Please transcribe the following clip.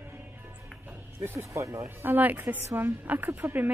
This is quite nice. I like this one. I could probably